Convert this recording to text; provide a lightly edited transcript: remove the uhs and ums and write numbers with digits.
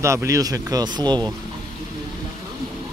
Да, ближе к слову.